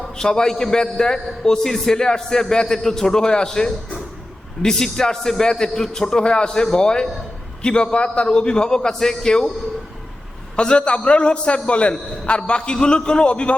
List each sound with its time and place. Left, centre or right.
0.2 s a man's voice: centre
10.6 s a man's voice: centre